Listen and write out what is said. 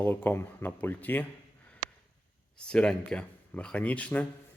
Молоком на пульті. Сіреньке механічне.